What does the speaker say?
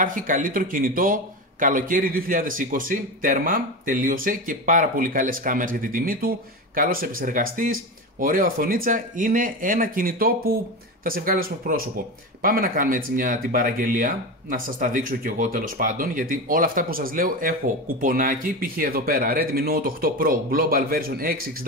Υπάρχει καλύτερο κινητό καλοκαίρι 2020, τέρμα, τελείωσε και πάρα πολύ καλές κάμερες για την τιμή του, καλός επεξεργαστής, ωραία οθονίτσα, είναι ένα κινητό που θα σε βγάλει στο πρόσωπο. Πάμε να κάνουμε έτσι την παραγγελία, να σας τα δείξω κι εγώ τέλος πάντων, γιατί όλα αυτά που σας λέω έχω κουπονάκι, π.χ. εδώ πέρα Redmi Note 8 Pro Global Version 6.